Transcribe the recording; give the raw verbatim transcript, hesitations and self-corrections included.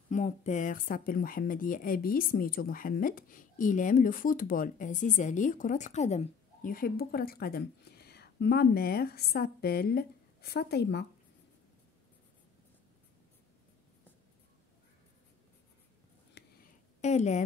Mon père s'appelle محمد، أبي سميتو محمد. Il aime le football، عزيز عليه كرة القدم، يحب كرة القدم. Ma mère s'appelle Fatima. Elle aime.